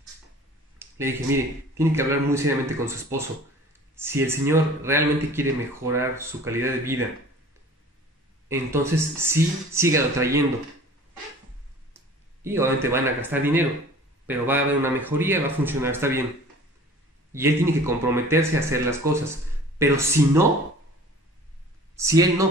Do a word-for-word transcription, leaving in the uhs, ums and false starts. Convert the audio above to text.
Le dije, mire, tiene que hablar muy seriamente con su esposo. Si el señor realmente quiere mejorar su calidad de vida, entonces sí, sígalo trayendo. Y obviamente van a gastar dinero, pero va a haber una mejoría, va a funcionar, está bien. Y él tiene que comprometerse a hacer las cosas. Pero si no, si él no